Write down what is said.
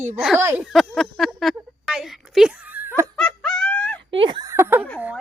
บ่เฮ้ย พี่